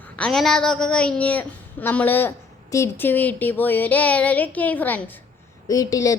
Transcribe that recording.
അങ്ങനെ അതൊക്കെ കഴിഞ്ഞ് നമ്മൾ തിരിച്ച് വീട്ടിൽ പോയി. ഒരു 7:30 ആയി ഫ്രണ്ട്സ് വീട്ടിൽ.